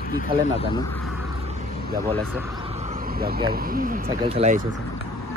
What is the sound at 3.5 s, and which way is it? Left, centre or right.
Speech, right.